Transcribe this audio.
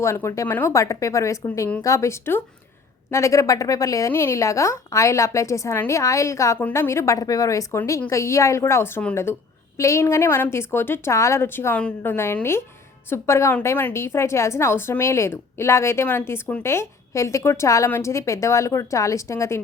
అనుకుంటే మనము butter paper వేసుకుంటే ఇంకా బెస్ట్. నా దగ్గర బటర్ పేపర్ లేదని నేను ఇలాగా ఆయిల్ అప్లై చేశానండి. ఆయిల్ కాకుండా మీరు బటర్ పేపర్ వేసుకోండి. ఇంకా ఈ ఆయిల్ కూడా అవసరం ఉండదు, ప్లెయిన్గానే మనం తీసుకోవచ్చు. చాలా రుచిగా ఉంటుందండి, సూపర్గా ఉంటాయి. మనం డీప్ ఫ్రై చేయాల్సిన అవసరమే లేదు. ఇలాగైతే మనం తీసుకుంటే హెల్త్ కూడా చాలా మంచిది, పెద్దవాళ్ళు కూడా చాలా ఇష్టంగా తింటారు.